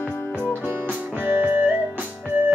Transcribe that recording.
(no speech)